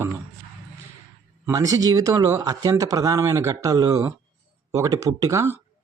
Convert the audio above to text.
మనిషి జీవితంలో అత్యంత ప్రధానమైన ఘట్టాల్లో ఒకటి పుట్టుక.